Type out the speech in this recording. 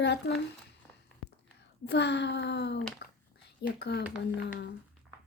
Аккуратно. Вау! Яка вона.